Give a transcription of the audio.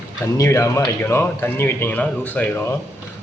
தண்ணி விடாமல் அரைக்கணும். தண்ணி விட்டிங்கன்னா லூஸ் ஆயிரும்.